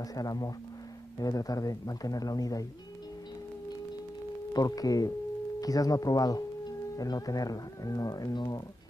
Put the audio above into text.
Sea el amor, debe tratar de mantenerla unida, porque quizás no ha probado el no tenerla, el no.